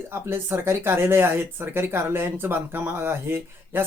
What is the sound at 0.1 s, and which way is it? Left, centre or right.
Speech, right.